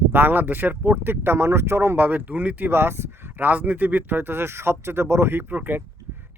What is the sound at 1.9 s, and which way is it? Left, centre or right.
Speech, right.